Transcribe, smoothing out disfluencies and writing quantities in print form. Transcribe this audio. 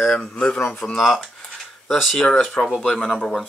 Moving on from that, this here is probably my number one